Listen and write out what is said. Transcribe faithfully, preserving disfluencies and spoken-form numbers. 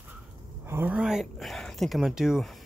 All right, I think I'm gonna do